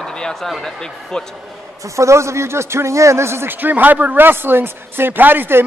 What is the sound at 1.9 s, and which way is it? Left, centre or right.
A man's voice, right.